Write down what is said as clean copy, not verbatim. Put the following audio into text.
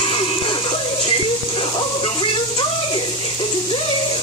Hi kids, I'm Doofy the Dragon, and today